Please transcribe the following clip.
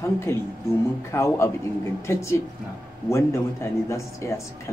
Hankali domin kawo abu ingantacce wanda mutane za su tsaya su.